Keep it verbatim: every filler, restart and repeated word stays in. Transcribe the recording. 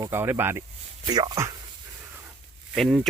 เก่าได้บาทนี่ เป็น